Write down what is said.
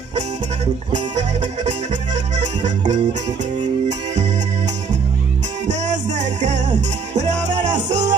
Desde que probé su